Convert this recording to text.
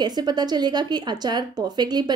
कैसे पता चलेगा कि अचार परफेक्टली